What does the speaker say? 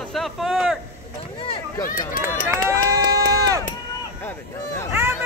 South Fork! Go, Dom. Go, Dom. Have it, Dom. Have it.